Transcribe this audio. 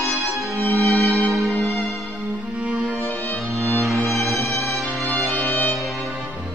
(no speech)